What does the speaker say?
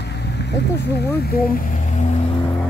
Это жилой дом.